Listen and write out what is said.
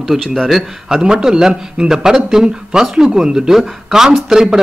கொடுத்து வச்சிருந்தாரு. அது மட்டும் இல்ல, இந்த படத்தின் ஃபர்ஸ்ட் லுக் வந்துட்டு கான்ஸ் திரைப்பட